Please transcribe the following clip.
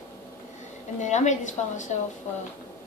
And then I made this by myself.